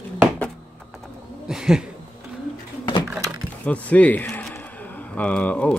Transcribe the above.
Let's see. Oh,